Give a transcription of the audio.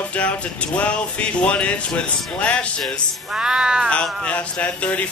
Out to 12 feet 1 inch with splashes. Wow. Out past that 30.